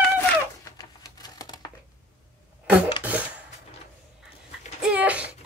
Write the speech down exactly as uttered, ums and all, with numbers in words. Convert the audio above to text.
Yeah.